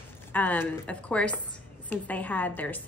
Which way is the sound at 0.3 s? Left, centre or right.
Centre.